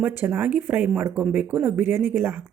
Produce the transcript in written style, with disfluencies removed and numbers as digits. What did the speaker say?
ಚೆನ್ನಾಗಿ ಫ್ರೈ ಮಾಡ್ಕೊಬೇಕು. ನಾವು ಬಿರಿಯಾನಿಗೆಲ್ಲ.